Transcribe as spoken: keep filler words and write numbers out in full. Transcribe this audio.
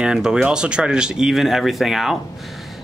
But we also try to just even everything out.